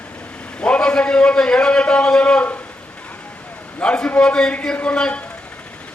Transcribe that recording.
Motor cycle పోతే ఏడబెట్టాలో తెలియదు, నడిచిపోతే ఇరికిరుకున్నాయి.